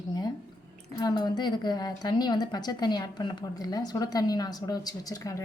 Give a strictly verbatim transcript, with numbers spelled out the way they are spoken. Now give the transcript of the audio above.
நம்ம வந்து இதுக்கு தண்ணி வந்து பச்சை தண்ணி ஆட் பண்ண போகிறதில்ல. சுட தண்ணி நான் சுட வச்சு வச்சுருக்கேன்.